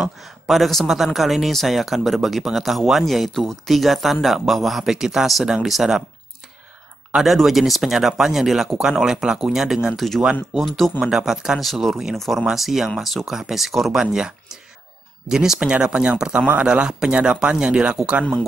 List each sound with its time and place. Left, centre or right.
0.0 s speech: centre
7.2 s speech: centre
9.9 s speech: centre
11.1 s speech: centre